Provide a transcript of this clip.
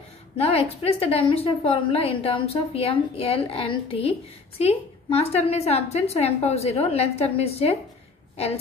Now express the dimensional formula in terms of M, L and T. See, mass term is absent, so M power 0, length term is there, L.